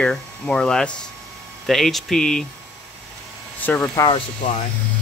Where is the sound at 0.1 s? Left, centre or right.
Centre.